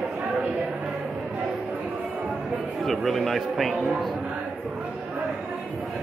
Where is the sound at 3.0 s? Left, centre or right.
Centre.